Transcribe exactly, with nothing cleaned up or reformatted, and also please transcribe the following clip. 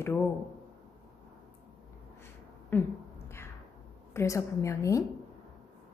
음. 그래서 보면은.